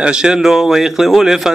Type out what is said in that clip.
אשר לו ויקראו לפניו.